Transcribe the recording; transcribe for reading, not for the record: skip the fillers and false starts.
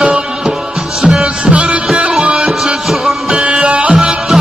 سرې سترګې وچې شونډې یار.